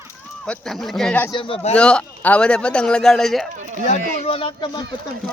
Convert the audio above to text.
પતંગ લગાડ્યા છે અમે ભાઈ. જો આ બધા પતંગ લગાડે છે. યાટું નો નાખતા માર પતંગ.